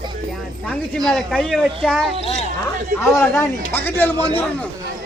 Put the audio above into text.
என் தங்கச்சி மேல கையை வச்ச அவ்வளவுதான் நீ. பக்கத்துல வந்துடணும்.